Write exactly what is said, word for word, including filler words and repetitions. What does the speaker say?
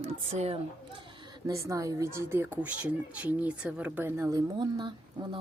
Це, не знаю, відійде кущ чи ні, це вербена лимонна. Вона.